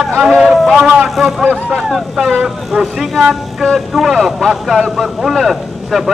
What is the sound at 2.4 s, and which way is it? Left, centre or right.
Speech, centre.